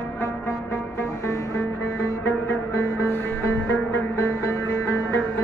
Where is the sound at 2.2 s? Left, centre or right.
Left.